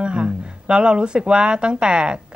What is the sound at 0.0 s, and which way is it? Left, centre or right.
A woman's voice, right.